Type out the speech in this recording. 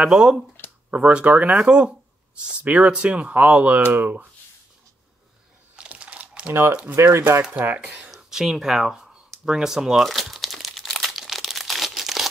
Bulb, Reverse Garganacl, Spiritomb Holo. You know what? Very backpack. Chien-Pao. Bring us some luck.